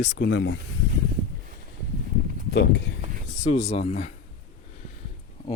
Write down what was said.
Тиску нема. Так, Сюзанна.